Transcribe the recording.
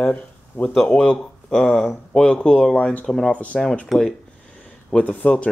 With the oil cooler lines coming off a sandwich plate with the filter.